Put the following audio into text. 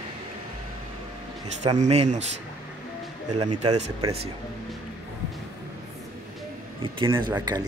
Está menos de la mitad de ese precio. Y tienes la calidad.